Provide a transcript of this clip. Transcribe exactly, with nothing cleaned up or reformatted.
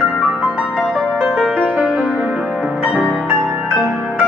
(no speech)